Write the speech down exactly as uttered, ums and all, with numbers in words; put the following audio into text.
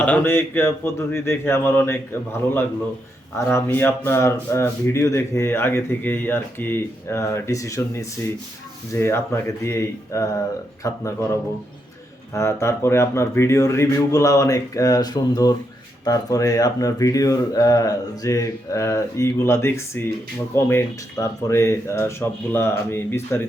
আধুনিক আহ, পদ্ধতি দেখে আমার অনেক ভালো লাগলো। আর আমি আপনার ভিডিও দেখে আগে থেকেই আর কি ডিসিশন নিচ্ছি যে আপনাকে দিয়েই আহ, খাতনা করাবো। আহ, তারপরে আপনার ভিডিওর রিভিউগুলো অনেক আহ, সুন্দর। তারপরে আপনার ভিডিওর আহ, যে আহ, ইগুলা দেখছি, কমেন্ট, তারপরে আহ, সবগুলা আমি বিস্তারিত।